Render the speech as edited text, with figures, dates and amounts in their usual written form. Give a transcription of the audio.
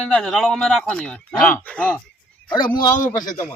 રળો અમે રાખવાની હોય. હા. હા. અરે હું આવું પછી તમારે.